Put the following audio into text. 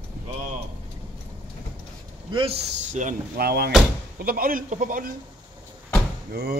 Oh. Wes, yan lawange. Tutup Pak Ulil, coba Pak Ulil. Lho.